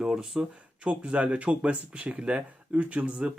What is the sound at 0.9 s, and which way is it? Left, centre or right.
Speech, right.